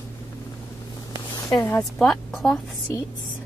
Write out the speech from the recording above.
It has black cloth seats.